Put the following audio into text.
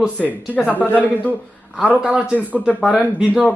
Same, ঠিক আছে? আপনারা চাইলে কিন্তু আরো কালার চেঞ্জ করতে পারেন, বিভিন্ন।